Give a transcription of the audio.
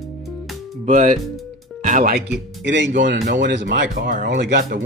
But I like it. It ain't going to no one. It's my car. I only got the